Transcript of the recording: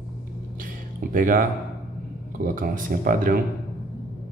Vamos pegar, colocar uma senha padrão.